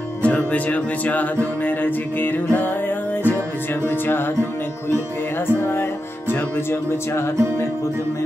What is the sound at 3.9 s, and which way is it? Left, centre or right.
Music, left.